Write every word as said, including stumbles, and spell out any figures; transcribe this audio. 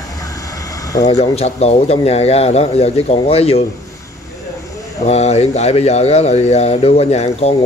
À, dọn sạch đồ trong nhà ra rồi đó, giờ chỉ còn có cái giường. Mà hiện tại bây giờ đó là đưa qua nhà con.